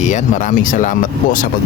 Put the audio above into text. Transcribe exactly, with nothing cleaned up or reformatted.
Yan, maraming salamat po sa pag